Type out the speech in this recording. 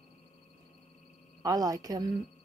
I like them.